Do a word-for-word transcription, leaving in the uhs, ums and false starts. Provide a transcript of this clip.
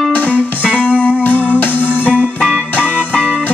(no speech)